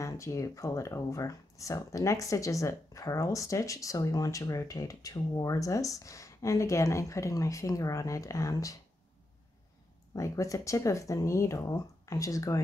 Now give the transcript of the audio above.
And you pull it over. So the next stitch is a purl stitch, so we want to rotate towards us. And again, I'm putting my finger on it, and like with the tip of the needle, I'm just going